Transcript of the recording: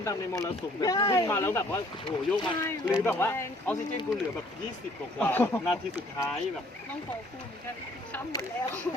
ดังในมรสุมแบบขึ้นมาแล้วแบบว่าโหโยกมาหรือแบบว่าออกซิเจนกูเหลือแบบ20กว่าๆนาทีสุดท้ายแบบ ต้องขอครูเหมือนกันช้ำหมดแล้ว